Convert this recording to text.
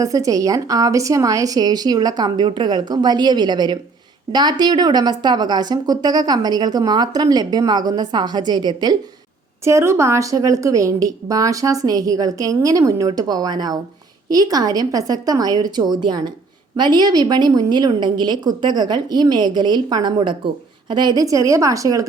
ചെയ്യാൻ ആവശ്യമായ ശേഷിയുള്ള കമ്പ്യൂട്ടറുകൾക്കും വലിയ വില വരും. ഡാറ്റയുടെ ഉടമസ്ഥാവകാശം കുത്തക കമ്പനികൾക്ക് മാത്രം ലഭ്യമാകുന്ന സാഹചര്യത്തിൽ ചെറുഭാഷകൾക്കു വേണ്ടി ഭാഷാസ്നേഹികൾക്ക് എങ്ങനെ മുന്നോട്ട് പോവാനാവും? ഈ കാര്യം പ്രസക്തമായ ഒരു ചോദ്യമാണ്. വലിയ വിപണി മുന്നിലുണ്ടെങ്കിലേ കുത്തകകൾ ഈ മേഖലയിൽ പണം മുടക്കൂ. അതായത് ചെറിയ ഭാഷകൾക്ക്.